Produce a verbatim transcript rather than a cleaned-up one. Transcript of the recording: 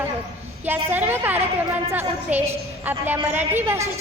आहोत. या सर्व कार्यक्रमांचा उद्देश आपल्या मराठी भाषेच्या.